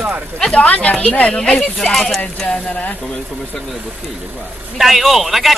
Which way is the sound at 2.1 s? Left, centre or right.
Left.